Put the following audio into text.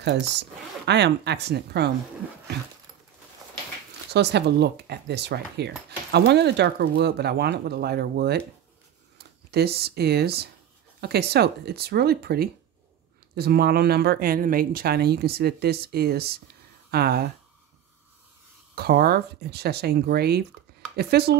Because I am accident prone. So let's have a look at this right here. I wanted a darker wood, but I want it with a lighter wood. This is, okay, so it's really pretty. There's a model number and the made in China. You can see that this is carved and engraved. It feels a